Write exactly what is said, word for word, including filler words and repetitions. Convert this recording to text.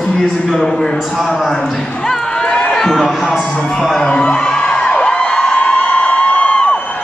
A few years ago when we were in Thailand called Our House is on Fire.